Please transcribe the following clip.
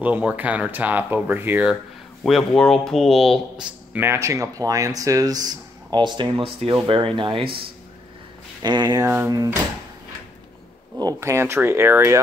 A little more countertop over here. We have Whirlpool matching appliances, all stainless steel, very nice. And a little pantry area.